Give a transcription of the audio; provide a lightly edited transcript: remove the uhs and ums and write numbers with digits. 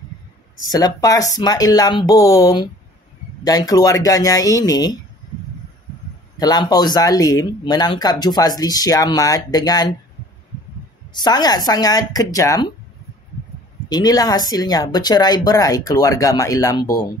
Selepas Mail Lambung dan keluarganya ini terlampau zalim menangkap Jufazli Shi Ahmad dengan sangat-sangat kejam, inilah hasilnya, bercerai-berai keluarga Mail Lambung.